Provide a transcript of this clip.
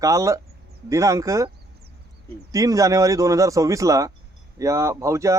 काल दिनांक 3 जानेवारी 2026ला या भाऊच्या.